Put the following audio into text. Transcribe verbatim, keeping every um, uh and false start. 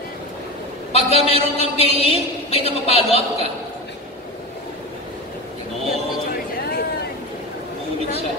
Pagka meron kang pay-in, may napapalo up ka. Ganon. Mahulog siya.